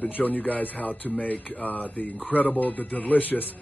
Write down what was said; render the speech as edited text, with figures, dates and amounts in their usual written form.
Been showing you guys how to make the incredible, the delicious